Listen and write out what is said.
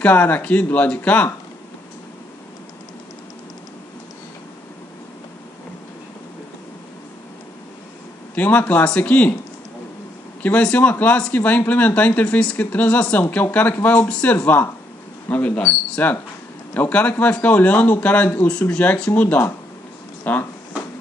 Cara aqui do lado de cá tem uma classe aqui que vai ser uma classe que vai implementar a interface de transação, que é o cara que vai observar, na verdade, certo? É o cara que vai ficar olhando o subject mudar, tá?